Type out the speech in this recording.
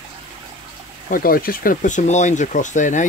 Right guys, just going to put some lines across there now.